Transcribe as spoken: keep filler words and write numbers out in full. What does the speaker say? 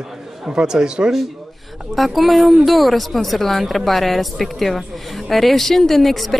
în fața istoriei? Acum eu am două răspunsuri la întrebarea respectivă. Reieșind din experiența